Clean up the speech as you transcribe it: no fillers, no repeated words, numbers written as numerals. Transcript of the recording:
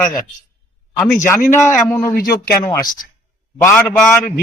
যাচ্ছে। আমি জানি না এমন অভিযোগ কেন আসছে বারবার।